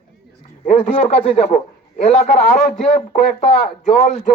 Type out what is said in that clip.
এসডিওর কাছে যাব। এলাকার আরো যে কয়েকটা জল।